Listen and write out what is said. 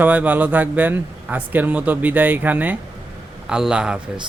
সবাই ভালো থাকবেন। আজকের মতো বিদায় এখানে। আল্লাহ হাফেজ।